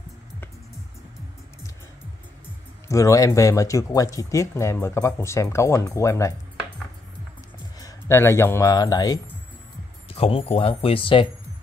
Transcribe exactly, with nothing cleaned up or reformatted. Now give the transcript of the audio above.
Vừa rồi em về mà chưa có quay chi tiết nè, mời các bác cùng xem cấu hình của em này. Đây là dòng đẩy khủng của hãng quy xê.